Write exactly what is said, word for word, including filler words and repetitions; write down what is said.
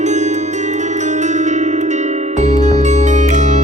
(no speech)